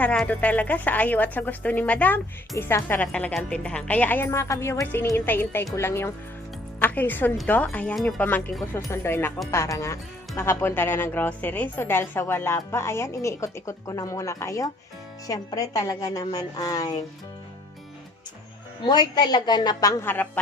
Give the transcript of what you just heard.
Sarado talaga sa ayaw at sa gusto ni Madam, isasara talaga ang tindahan. Kaya ayan mga ka-viewers, iniintay-intay ko lang yung aking sundo. Ayan yung pamangkin ko, susunduin ako para nga makapunta na ng grocery. So dahil sa wala pa, ayan, iniikot-ikot ko na muna kayo. Siyempre talaga naman ay more talaga na pangharapan.